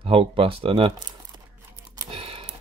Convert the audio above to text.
Hulkbuster. Now,